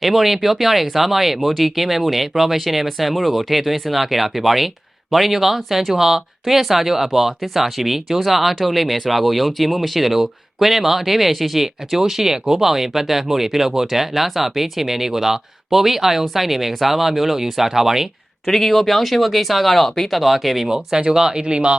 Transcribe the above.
အမိုရင်ပြောပြတဲ့ကစားသမားရဲ့မိုတီကင်းမဲ့မှုနဲ့ professional မဆန်မှုတို့ကိုထည့်သွင်းစဉ်းစားခဲ့တာဖြစ်ပါတယ်။မော်ရင်ညိုကဆန်ချိုဟာသူ့ရဲ့စာချုပ်အပေါ်သစ္စာရှိပြီးစူးစမ်းအားထုတ်လိမ့်မယ်ဆိုတာကိုယုံကြည်မှုမရှိသလိုကွင်းထဲမှာအဓိပ္ပာယ်ရှိရှိအကျိုးရှိတဲ့ဂိုးပါဝင်ပတ်သက်မှုတွေပြုလုပ်ဖို့ထက်လစာပေးချေမယ့်နေ့ကိုသာပိုပြီးအာရုံစိုက်နေမယ့်ကစားသမားမျိုးလို့ယူဆထားပါတယ်။တူရကီကိုပြောင်းရွှေ့ဖို့ကိစ္စကတော့အပြီးသတ်သွားခဲ့ပြီမို့ဆန်ချိုကအီတလီမှာ